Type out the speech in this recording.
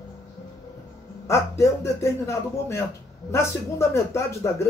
Até um determinado momento. Na segunda metade da Grande